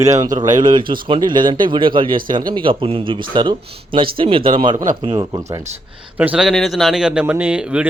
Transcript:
వీలైనంత లైవ్లో వెళ్ళి చూసుకోండి, లేదంటే వీడియో కాల్ చేస్తే కనుక మీకు ఆ పుంజుని చూపిస్తారు. నచ్చితే మీరు ధర మాడుకుని ఆ పుంజుని కొనుక్కోండి ఫ్రెండ్స్. అలాగే నేనైతే నాన్నగారి నెంబర్ని వీడియో.